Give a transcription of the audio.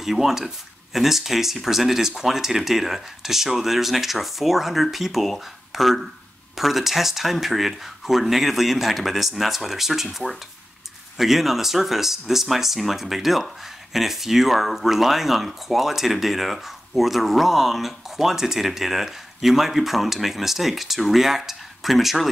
He wanted. In this case, he presented his quantitative data to show that there's an extra 400 people per the test time period who are negatively impacted by this, and that's why they're searching for it. Again, on the surface, this might seem like a big deal. And if you are relying on qualitative data or the wrong quantitative data, you might be prone to make a mistake, to react prematurely.